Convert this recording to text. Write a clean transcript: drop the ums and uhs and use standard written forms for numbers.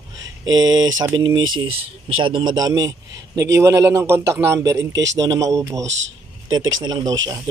Eh, sabi ni Mrs., masyadong madami. Nag-iwan na lang ng contact number in case daw na maubos. Te-text na lang daw siya.